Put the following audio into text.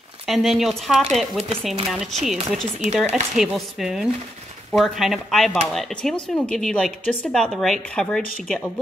And then you'll top it with the same amount of cheese, which is either a tablespoon or kind of eyeball it. A tablespoon will give you like just about the right coverage to get a